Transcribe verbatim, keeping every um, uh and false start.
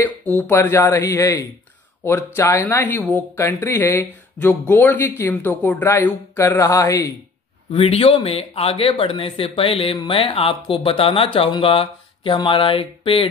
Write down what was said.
ऊपर जा रही है और चाइना ही वो कंट्री है जो गोल्ड की कीमतों को ड्राइव कर रहा है। वीडियो में आगे बढ़ने से पहले मैं आपको बताना चाहूंगा कि हमारा एक पेड।